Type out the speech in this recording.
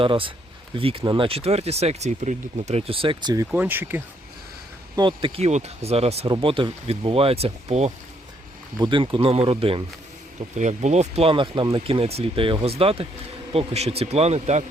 Зараз вікна на четвертій секції, прийдуть на третю секцію вікончики. Ну, от такі от зараз роботи відбуваються по будинку номер 1. Тобто, як було в планах нам на кінець літа його здати, поки що ці плани так.